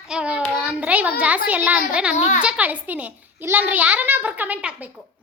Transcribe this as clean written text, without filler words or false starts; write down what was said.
ಅಂದರೆ ಇವಾಗ ಜಾಸ್ತಿ ಎಲ್ಲ ಅಂದರೆ ನಾನು ನಿಜ ಕಳಿಸ್ತೀನಿ, ಇಲ್ಲಾಂದ್ರೆ ಯಾರನ್ನ ಒಬ್ರು ಕಮೆಂಟ್ ಹಾಕಬೇಕು.